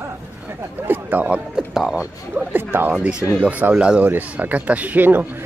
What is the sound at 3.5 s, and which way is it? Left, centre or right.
Speech, right.